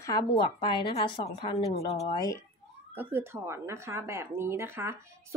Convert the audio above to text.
คะบวกไปนะคะ 2,100 ก็คือถอนนะคะแบบนี้นะคะ